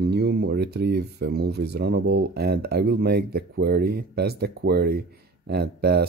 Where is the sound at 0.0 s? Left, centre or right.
Right.